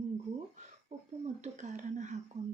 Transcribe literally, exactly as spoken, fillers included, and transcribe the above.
ಇಂಗು, ಉಪ್ಪು ಮತ್ತು ಖಾರನ ಹಾಕ್ಕೊಂಡು.